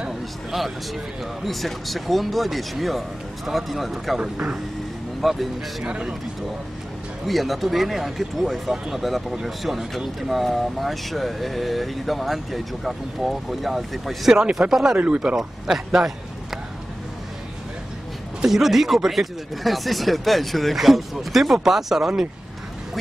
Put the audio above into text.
No, visto. Ah, la classifica. Lui secondo e decimo. Io stamattina ho detto cavoli, non va benissimo per il titolo. Qui è andato bene, anche tu hai fatto una bella progressione, anche l'ultima manche eri lì davanti, hai giocato un po' con gli altri. Poi Sì, Ronny, fai parlare lui però. Dai. Glielo dico perché Sì, è peggio del capo. Il tempo passa, Ronny.